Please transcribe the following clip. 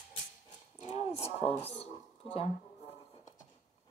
Yeah, it's close. Put down.